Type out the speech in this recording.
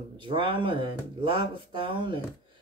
Drama and lava stone and